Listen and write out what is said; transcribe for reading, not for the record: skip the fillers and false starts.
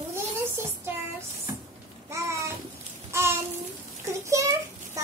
Little sisters. Bye bye. And click here.